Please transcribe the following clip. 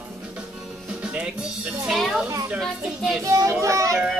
Next, the tail starts to get shorter.